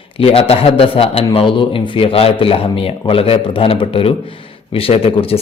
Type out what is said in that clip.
ലി അതഹദ്ദസ അൻ മൗദു ഇൻ ഫി ഗായത്തിൽ അഹമിയ, വളരെ പ്രധാനപ്പെട്ട ഒരു വിഷയത്തെക്കുറിച്ച്.